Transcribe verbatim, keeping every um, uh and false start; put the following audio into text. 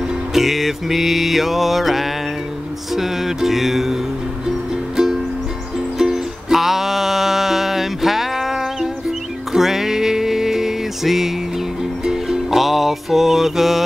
Give me your answer, do. I'm half crazy, all for the